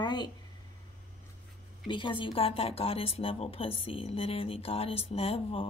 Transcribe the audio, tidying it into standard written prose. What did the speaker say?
Right? Because you got that goddess level pussy. Literally goddess level.